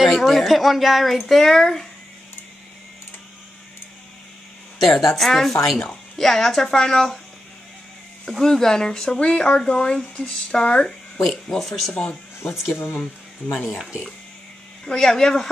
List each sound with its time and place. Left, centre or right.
0.0 s speech: centre
4.7 s speech: centre
8.3 s speech: centre
11.5 s speech: centre
11.9 s speech: left
12.6 s speech: left
13.5 s speech: left
14.9 s speech: centre